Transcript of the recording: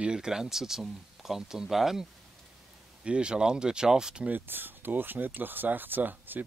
Hier Grenze zum Kanton Bern. Hier ist eine Landwirtschaft mit durchschnittlich 16.000,